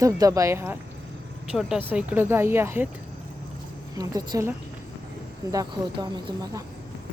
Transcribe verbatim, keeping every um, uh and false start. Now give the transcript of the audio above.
धबधबा आहे हा छोटासा. इकडं गायी आहेत. आता चला, दाखवतो आम्ही तुम्हाला.